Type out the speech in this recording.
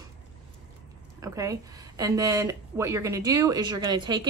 Okay, and then what you're gonna do is you're gonna take